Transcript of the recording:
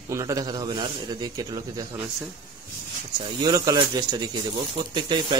ওনাটা দেখাতে হবে না আর, এটা দিয়ে ক্যাটালগে দেখানো আছে। আচ্ছা, ইয়েলো কালার ড্রেসটা দেখিয়ে দেবো। প্রত্যেকটাই প্রাইস।